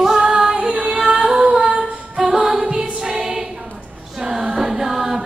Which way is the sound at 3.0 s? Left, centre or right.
Centre.